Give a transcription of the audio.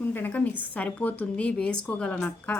కనుక మీకు సరిపోతుంది, వేసుకోగలనక్క.